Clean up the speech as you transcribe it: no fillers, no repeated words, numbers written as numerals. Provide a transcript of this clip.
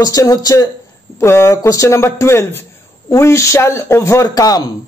Question হচ্ছে question number 12, we shall overcome.